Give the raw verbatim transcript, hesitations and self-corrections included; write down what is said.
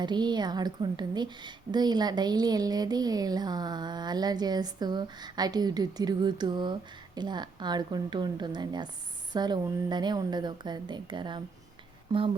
మరీ ఆడుకుంటుంది. ఇదో ఇలా డైలీ వెళ్ళేది, ఇలా అల్లరి చేస్తూ అటు ఇటు తిరుగుతూ ఇలా ఆడుకుంటూ ఉంటుందండి. అస్సలు ఉండనే ఉండదు ఒక దగ్గర. మా.